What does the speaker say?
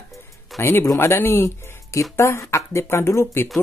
Nah, ini belum ada nih. Kita aktifkan dulu fitur.